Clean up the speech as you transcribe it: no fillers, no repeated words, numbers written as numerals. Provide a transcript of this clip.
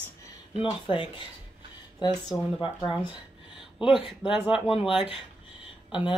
Nothing. There's Storm in the background. Look, there's that one leg. And